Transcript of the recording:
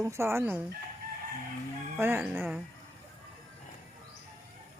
Sa ano. Wala na.